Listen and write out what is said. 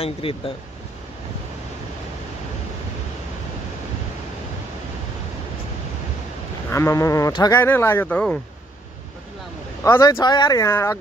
Concrete त। आमामा ठगाइ नै लाग्यो त हौ। अझै छ यार यहाँ।